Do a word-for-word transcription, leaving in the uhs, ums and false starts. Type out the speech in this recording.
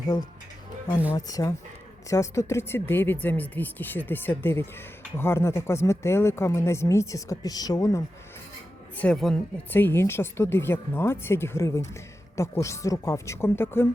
А ну, а ця? Ця сто тридцять дев'ять замість двісті шістдесят дев'ять. Гарна така з метеликами, на змійці, з капюшоном. Це, вон, це інша сто дев'ятнадцять гривень. Також з рукавчиком таким.